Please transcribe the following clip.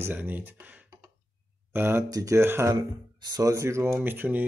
می‌زنید. بعد دیگه هر سازی رو می‌تونید.